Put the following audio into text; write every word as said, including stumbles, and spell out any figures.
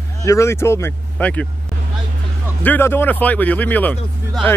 You really told me. Thank you. Dude, I don't want to fight with you. Leave me alone. Hey.